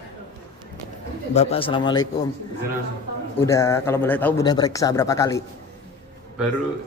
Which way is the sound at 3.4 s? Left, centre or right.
Centre.